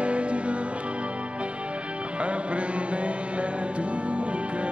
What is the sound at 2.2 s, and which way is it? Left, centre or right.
Music, right.